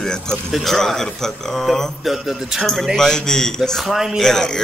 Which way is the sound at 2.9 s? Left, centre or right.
Centre.